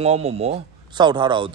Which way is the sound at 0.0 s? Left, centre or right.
Right.